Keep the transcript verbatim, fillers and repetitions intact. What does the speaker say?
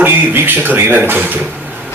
ವೀಕ್ಷಕರು ಏನೇನ್ ಕಲ್ತರು?